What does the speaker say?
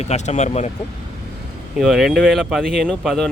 Customer మనకు. ఇగో 2015 10వ.